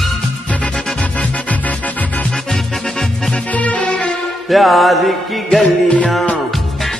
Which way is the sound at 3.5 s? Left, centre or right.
Left.